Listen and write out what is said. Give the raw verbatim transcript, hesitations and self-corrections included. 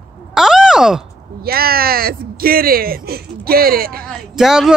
Oh! Yes, get it. Get it. Double.